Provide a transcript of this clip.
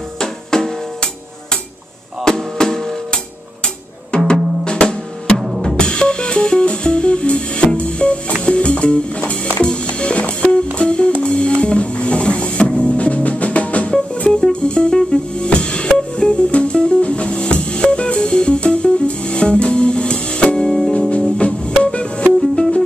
(no speech)